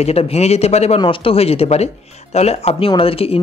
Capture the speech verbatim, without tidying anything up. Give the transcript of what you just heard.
যেটা ভেঙে যেতে পারে বা নষ্ট হয়ে যেতে পারে, তাহলে আপনি ওনাদেরকে।